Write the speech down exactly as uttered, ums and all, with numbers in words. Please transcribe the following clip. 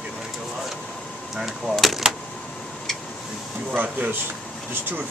Getting ready to go live now. Nine o'clock. And you brought this. There's two.